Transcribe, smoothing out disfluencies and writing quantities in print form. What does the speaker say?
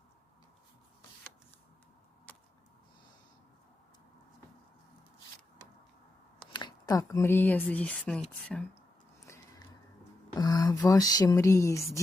Так, мрія здійсниться. Ваші мрії здійснюються.